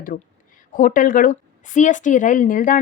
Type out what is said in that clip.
ಹೋಟೆಲ್ಗಳು, CST rail ನಿಲ್ದಾಣ.